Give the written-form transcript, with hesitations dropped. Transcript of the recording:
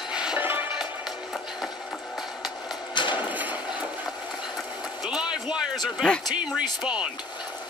The live wires are back. Team respawned.